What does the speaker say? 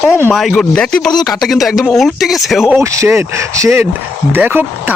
ও মাই god, দেখতে পাচ্ছ কার্ডটা কিন্তু একদম উল্টে গেছে। ও শেড শেড, দেখো।